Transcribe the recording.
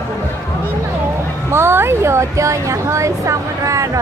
Mới vừa chơi nhà hơi xong ra rồi.